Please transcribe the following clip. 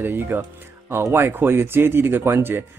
的一个外扩一个接地的一个关节。